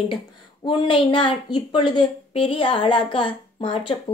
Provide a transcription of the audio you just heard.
வேண்டும். உன்னை நான் இப்பொழுது பெரிய ஆளாக மாற்றப்.